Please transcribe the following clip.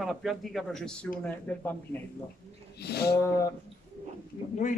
La più antica processione del Bambinello. Noi